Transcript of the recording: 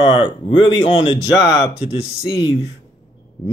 Are really on the job to deceive.